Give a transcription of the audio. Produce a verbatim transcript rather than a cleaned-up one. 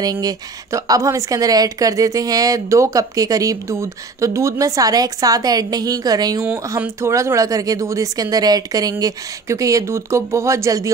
करेंगे। तो अब हम इसके अंदर ऐड कर देते हैं दो कप के करीब दूध। तो दूध मैं सारा एक साथ ऐड नहीं कर रही हूँ, हम थोड़ा थोड़ा करके दूध इसके अंदर ऐड करेंगे क्योंकि ये दूध को बहुत जल्दी।